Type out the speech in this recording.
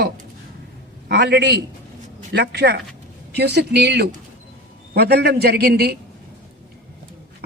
Already 1,00,000 cusec నీళ్లు వదలడం జరిగింది.